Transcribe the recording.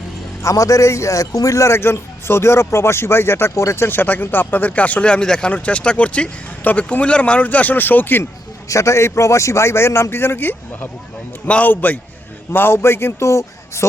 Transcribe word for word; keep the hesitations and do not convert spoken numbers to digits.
আমাদের এই আহ, কুমিল্লার একজন সৌদি আরব প্রবাসী ভাই যেটা করেছেন সেটা কিন্তু আপনাদেরকে আসলে আমি দেখানোর চেষ্টা করছি। তবে কুমিল্লার মানুষ যে আসলে শৌখিন সেটা এই প্রবাসী ভাই, ভাইয়ের নামটি যেন কি? মাহবুব ভাই। মাহবুব ভাই কিন্তু।